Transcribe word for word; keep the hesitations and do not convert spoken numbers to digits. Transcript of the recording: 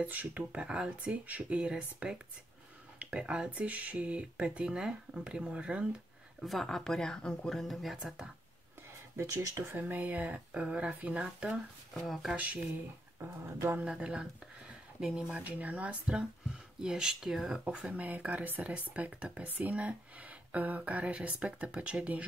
Și tu pe alții și îi respecti pe alții și pe tine, în primul rând, va apărea în curând în viața ta. Deci ești o femeie uh, rafinată, uh, ca și uh, doamna de la, din imaginea noastră. Ești uh, o femeie care se respectă pe sine, uh, care respectă pe cei din